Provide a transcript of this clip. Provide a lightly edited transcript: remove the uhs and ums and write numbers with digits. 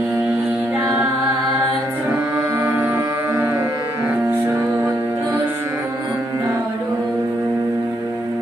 বিরাজ সত্য সুন্দর।